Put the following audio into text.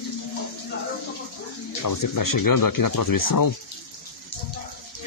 Para você que está chegando aqui na transmissão.